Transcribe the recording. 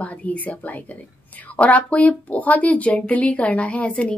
बाद ही इसे अप्लाई करें। और आपको ये बहुत ही जेंटली करना है, ऐसे नहीं।